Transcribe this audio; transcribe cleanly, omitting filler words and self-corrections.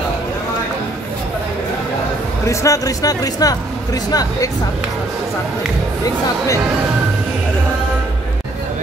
Krishna Krishna Krishna Krishna, एक साथ में, साथ में, एक साथ में। अरे।